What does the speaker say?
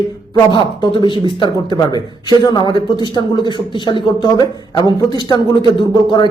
প্রভাব তত বেশি বিস্তার করতে পারবে। সেজন্য আমাদের প্রতিষ্ঠানগুলোকে শক্তিশালী করতে হবে এবং প্রতিষ্ঠানগুলোকে দুর্বল করার।